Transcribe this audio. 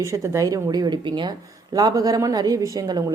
விஷயத்தை தைரியம் முடிவெடுப்பீங்க. லாபகரமான நிறைய விஷயங்கள் உங்களுக்கு.